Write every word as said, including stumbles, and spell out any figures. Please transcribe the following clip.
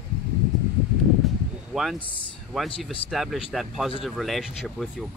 Once, once you've established that positive relationship with your